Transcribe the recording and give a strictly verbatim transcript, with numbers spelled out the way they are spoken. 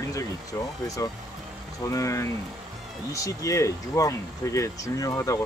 적이 있죠. 그래서 저는 이 시기에 유황 되게 중요하다고.